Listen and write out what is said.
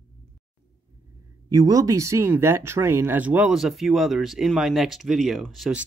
You will be seeing that train as well as a few others in my next video, so